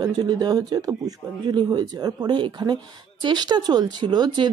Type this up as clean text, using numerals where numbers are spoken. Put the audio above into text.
পুষ্পাঞ্জলি দেওয়া হচ্ছে। তো পুষ্পাঞ্জলি হয়ে যাওয়ার পরে এখানে চেষ্টা চলছিল যে।